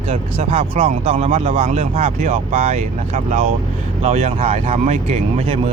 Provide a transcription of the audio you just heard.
เกิดสภาพคล่องต้องระมัดระวังเรื่องภาพที่ออกไปนะครับ เรายังถ่ายทำไม่เก่งไม่ใช่มือ